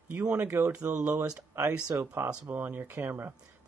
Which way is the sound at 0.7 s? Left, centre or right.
Centre.